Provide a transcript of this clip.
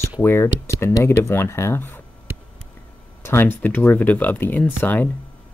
Squared to the negative 1/2 times the derivative of the inside,